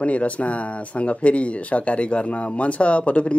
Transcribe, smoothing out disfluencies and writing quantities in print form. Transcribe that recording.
पनि रचनासँग फेरि सहकार्य गर्न मन छ। फोटो।